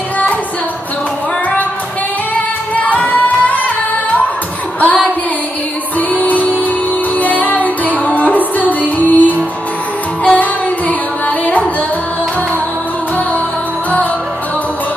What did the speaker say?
Lights up the world, and now why can't you see everything I want us to be? Everything about it I love.